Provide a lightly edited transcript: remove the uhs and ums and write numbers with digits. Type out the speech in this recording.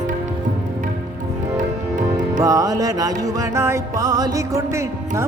பாலனாயுவனாய் poly கொண்டு.